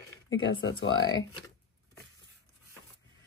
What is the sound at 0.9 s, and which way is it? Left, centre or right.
Speech, centre.